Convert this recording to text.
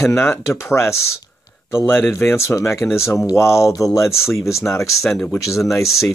Cannot depress the lead advancement mechanism while the lead sleeve is not extended, which is a nice safety.